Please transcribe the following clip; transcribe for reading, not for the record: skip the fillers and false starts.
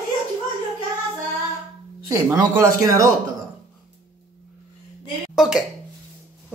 Io ti voglio a casa. Sì, ma non con la schiena rotta, però. Ok.